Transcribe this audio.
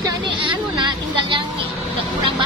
Ini anu nak, tinggal yang kurang.